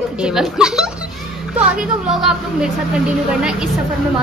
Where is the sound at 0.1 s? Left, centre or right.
Centre.